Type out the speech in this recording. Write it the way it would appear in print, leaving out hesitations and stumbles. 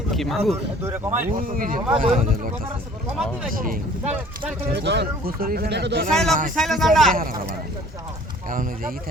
কি মাগুর? ওই যে লড়তাছে। শিং। কচুরি না, চেহারা ভালো না। কারণ ওই যে।